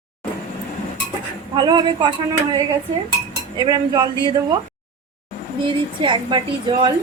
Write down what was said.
ভালোভাবে কষানো হয়ে গেছে। এবার আমি জল দিয়ে দেবো। দিয়ে দিচ্ছি এক বাটি জল।